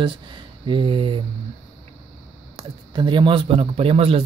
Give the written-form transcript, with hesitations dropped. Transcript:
Tendríamos, bueno, ocuparíamos las